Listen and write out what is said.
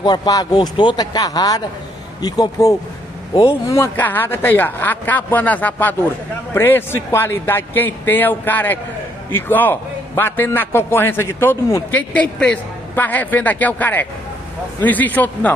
Agora para agosto outra carrada e comprou ou uma carrada, tá aí, ó, acabando as rapaduras. Preço e qualidade, quem tem é o Careca. E ó, batendo na concorrência de todo mundo. Quem tem preço para revenda aqui é o Careca. Não existe outro não.